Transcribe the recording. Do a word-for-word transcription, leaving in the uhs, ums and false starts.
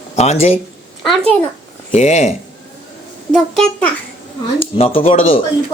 On చేయి. On చేయను. ఏ? దొక్కేస్తా. నొక్కకూడదు.